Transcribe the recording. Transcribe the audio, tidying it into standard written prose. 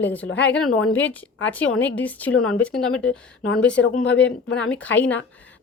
লেগেছিলো। হ্যাঁ, এখানে ননভেজ আছে, অনেক ডিশ ছিল ননভেজ, কিন্তু আমি ননভেজ সেরকমভাবে মানে আমি খাই না।